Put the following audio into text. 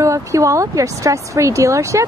Of Puyallup, your stress-free dealership.